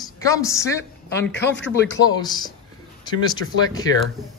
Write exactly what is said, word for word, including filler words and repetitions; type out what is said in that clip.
Come sit uncomfortably close to Mister Flick here.